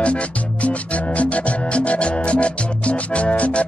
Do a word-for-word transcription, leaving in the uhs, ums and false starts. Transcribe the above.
(no speech)